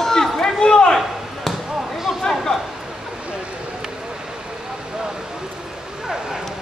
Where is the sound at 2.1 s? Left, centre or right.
Centre.